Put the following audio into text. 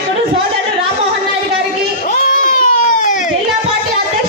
సోదరుడు రామ్మోహన్ నాయుడు గారికి, జిల్లా పార్టీ అధ్యక్షుడు.